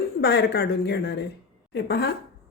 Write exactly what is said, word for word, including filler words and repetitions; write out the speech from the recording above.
बाहेर काढून घेणार आहे. हे पहा.